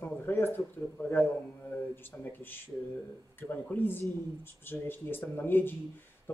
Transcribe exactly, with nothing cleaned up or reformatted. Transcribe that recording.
Nowych rejestrów, które poprawiają gdzieś tam jakieś wykrywanie kolizji, że jeśli jestem na miedzi, to